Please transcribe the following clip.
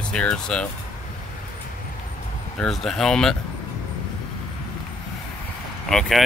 Here, so there's the helmet. Okay.